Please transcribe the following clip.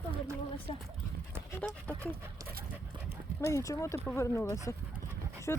Повернулася. Да, такий. Мегі, чому ти повернулася? Що